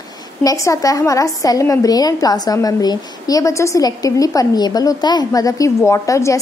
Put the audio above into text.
Next आता है हमारा cell membrane and plasma membrane. ये बच्चों सिलेक्टिवली परमिएबल होता है, मतलब कि वाटर।